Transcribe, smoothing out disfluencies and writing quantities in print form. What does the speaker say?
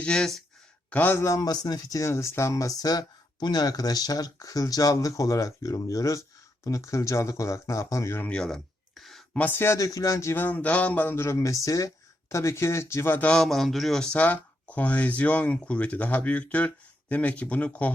Diyeceğiz. Gaz lambasının fitilinin ıslanması. Bu ne arkadaşlar? Kılcallık olarak yorumluyoruz. Bunu kılcallık olarak ne yapalım? Yorumlayalım. Masaya dökülen civanın dağılmadan durabilmesi. Tabii ki civa dağılmadan duruyorsa kohezyon kuvveti daha büyüktür. Demek ki bunu